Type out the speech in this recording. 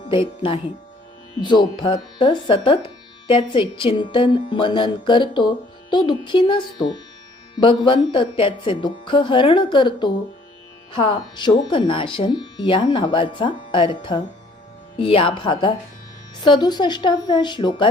देत नाही. जो भक्त सतत त्याचे चिंतन मनन करतो तो दुःखी नसतो. भगवंत त्याचे दुःख हरण करतो. हा शोकनाशन या नावाचा अर्थ. या भागात 67व्या श्लोकात.